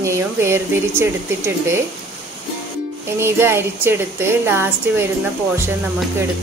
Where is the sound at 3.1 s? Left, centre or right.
Centre.